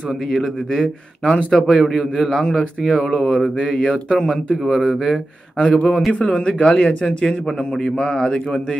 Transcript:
வந்து எழுதுது, நான் ஸ்டாப்பாக எப்படி வந்து லாங் லாஸ்டிங்காக எவ்வளோ வருது, எத்தனை மந்த்துக்கு வருது, அதுக்கப்புறம் வந்து ரீஃபில் வந்து காலி ஆச்சுன்னா சேஞ்ச் பண்ண முடியுமா, அதுக்கு வந்து.